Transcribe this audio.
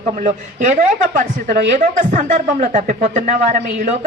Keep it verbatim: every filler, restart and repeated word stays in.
లోకంలో ఏదో ఒక పరిస్థితిలో, ఏదో ఒక సందర్భంలో తప్పిపోతున్న వారమే. ఈ లోకం.